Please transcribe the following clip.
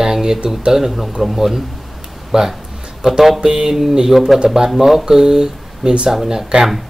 ការងារទូទៅនៅក្នុងក្រុមហ៊ុន។ បាទ បន្ទាប់ពីនាយកប្រតិបត្តិមក គឺមានសវនកម្ម។